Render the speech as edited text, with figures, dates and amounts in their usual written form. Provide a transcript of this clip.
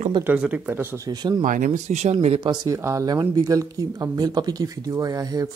Welcome back to Exotic Pet Association. My name is Ishan. मेरे पास ये lemon beagle की mail puppy की video आया है।